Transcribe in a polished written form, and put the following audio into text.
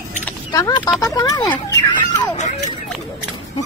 कहाँ पापा कहाँ है?